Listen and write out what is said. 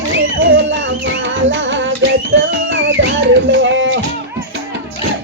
పూల మాల గచ్చల్ల దారిలో.